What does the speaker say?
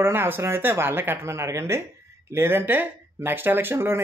అవసరమైతే వాళ్ళే కట్టమని అడగండి, లేదంటే నెక్స్ట్ ఎలక్షన్లోనే.